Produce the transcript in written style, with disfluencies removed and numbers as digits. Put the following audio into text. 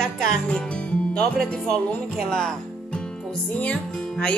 A carne dobra de volume que ela cozinha, aí.